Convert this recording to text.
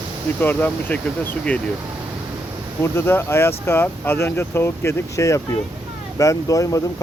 Yukarıdan bu şekilde su geliyor. Burada da Ayaz Kağan az önce tavuk yedik, şey yapıyor. Ben doymadım.